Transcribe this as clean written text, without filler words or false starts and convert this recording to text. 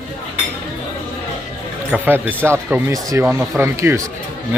Кафе «Десятка» в місті Івано-Франківськ.